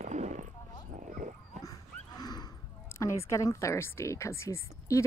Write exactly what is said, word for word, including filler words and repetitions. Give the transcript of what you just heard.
And he's getting thirsty 'cause he's eating.